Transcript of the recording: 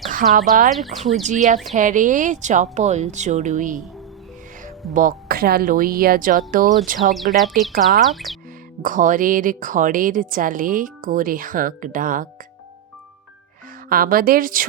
খাবার খুঁজিয়া ফেরে চপল চড়ুই। বখরা লইয়া যত ঝগড়াটে কাক, ঘরের খড়ের চালে করে হাঁক ডাক। আমাদের।